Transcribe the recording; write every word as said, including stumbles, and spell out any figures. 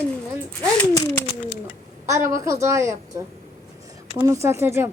Araba kaza yaptı. Bunu satacağım.